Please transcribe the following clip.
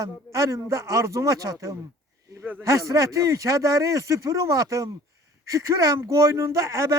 Əlimdə arzuma çatım. Həsrəti, kədəri süpürüm atım. Şükürəm qoynunda əbədi.